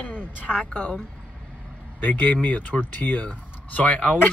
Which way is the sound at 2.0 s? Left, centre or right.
Left.